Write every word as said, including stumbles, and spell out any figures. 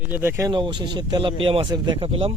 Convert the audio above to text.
এই যে দেখেন, অবশেষে তেলাপিয়া মাছের দেখা পেলাম।